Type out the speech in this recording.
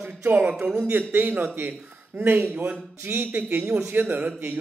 Cho là cho luôn điện tê nó thì nên yuan chỉ để cái nhiều xe nữa nó thì.